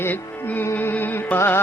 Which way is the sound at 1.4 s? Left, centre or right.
Left.